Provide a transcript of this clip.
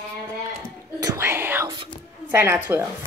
12. Say not 12.